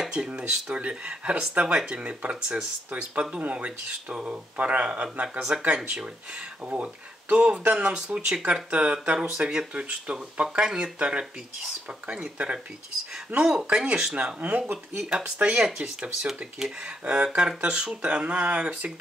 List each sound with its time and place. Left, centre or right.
0.0 s a sound: centre
0.3 s speech: right
6.6 s speech: right; by 9.7 s centre
9.8 s speech: right
13.4 s speech: centre
14.1 s speech: right
15.0 s speech: centre